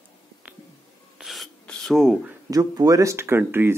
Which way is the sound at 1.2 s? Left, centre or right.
Centre.